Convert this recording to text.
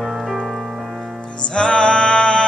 'Cause I